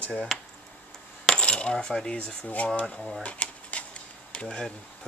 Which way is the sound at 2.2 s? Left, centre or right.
Left.